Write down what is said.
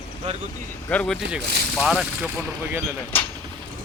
घरगुती. घरगुतीचे का? 1254 रुपये गेलेलं आहे.